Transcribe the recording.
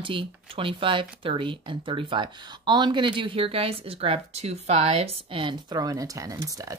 20, 25, 30, and 35. All I'm going to do here, guys, is grab 2 fives and throw in a 10 instead.